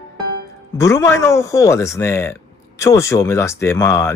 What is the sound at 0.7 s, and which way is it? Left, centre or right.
Speech, centre.